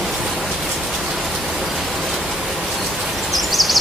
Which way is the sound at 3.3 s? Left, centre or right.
Centre.